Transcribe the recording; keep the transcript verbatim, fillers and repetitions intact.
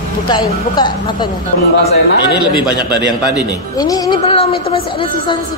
Bukain, buka matanya. Ngerasain aja. Ini lebih banyak dari yang tadi nih. Ini ini belum, itu masih ada sisanya.